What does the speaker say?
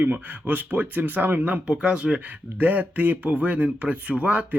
Господь цим самим нам показує, де ти повинен працювати.